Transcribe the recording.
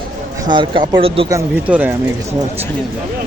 আর কাপড়ের দোকান ভিতরে, আমি যাচ্ছি না।